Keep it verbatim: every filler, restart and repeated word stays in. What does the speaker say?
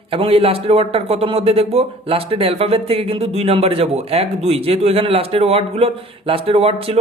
এবং এই লাস্টের ওয়ার্ডটার কতর মধ্যে দেখবো? লাস্টের অ্যালফাবেট থেকে কিন্তু দুই নাম্বারে যাব, এক, দুই। যেহেতু এখানে লাস্টের ওয়ার্ডগুলোর লাস্টের ওয়ার্ড ছিল।